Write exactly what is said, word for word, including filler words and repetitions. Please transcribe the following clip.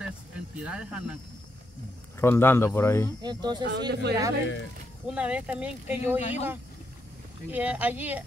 Entidades andan rondando por ahí. Entonces sí, mira, una vez también que yo iba y allí.